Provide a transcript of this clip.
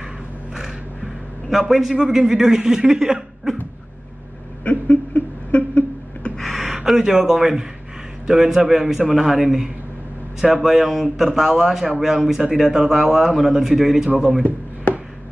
Ngapain sih gue bikin video kayak gini ya? Aduh. Aduh, coba komen. Cobain siapa yang bisa menahan ini. Siapa yang tertawa, siapa yang bisa tidak tertawa menonton video ini, coba komen.